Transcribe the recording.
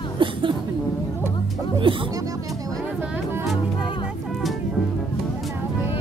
Okay.